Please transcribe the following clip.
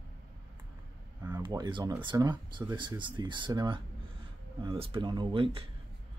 What is on at the cinema. So this is the cinema that's been on all week.